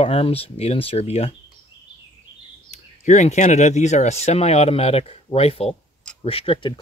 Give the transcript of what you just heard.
Arms, made in Serbia. Here in Canada, these are a semi-automatic rifle, restricted.